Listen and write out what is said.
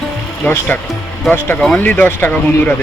10 টাকা, 10 টাকা, অনলি 10 টাকা বন্ধুরা।